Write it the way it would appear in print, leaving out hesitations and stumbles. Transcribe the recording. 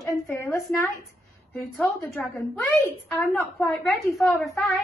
And fearless knight, who told the dragon, "Wait, I'm not quite ready for a fight."